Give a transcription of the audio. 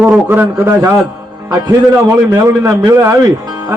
કરે ને કદાચ આજ આ ખીજડા વાળી મેલડીના મેળે આવી.